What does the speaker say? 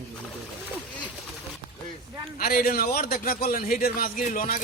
আরে এটা না অর্ধেক না করলেন, হেইডের মাছ গিরি লোনা।